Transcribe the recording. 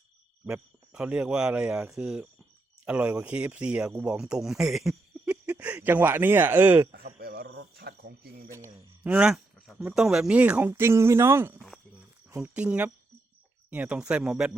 แบบเขาเรียกว่าอะไรอ่ะ คืออร่อยกว่า KFC อ่ะ กูบอกตรงเลย จังหวะนี้อ่ะ เออ ครับ แบบว่ารสชาติของจริงเป็นไง นะ รสชาติ มันต้องแบบนี้ของจริงพี่น้อง ของจริง ของจริงครับ เนี่ยต้องใส่หมอแบต